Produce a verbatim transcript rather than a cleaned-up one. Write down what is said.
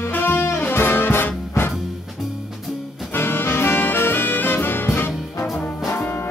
(no speech)